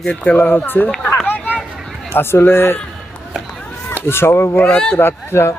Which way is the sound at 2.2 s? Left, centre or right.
Left.